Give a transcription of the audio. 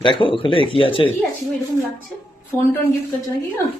দেখো ওখানে কি আছে। কি আছে গো, এরকম লাগছে? Phone tone gift করছে নাকি গো?